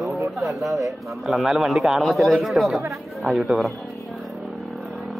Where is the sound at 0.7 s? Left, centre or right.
Right.